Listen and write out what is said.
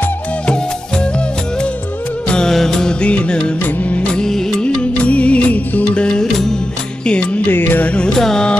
അനുദിനമെന്നിൽ നീ തുടരും എന്റെ അനുതാ.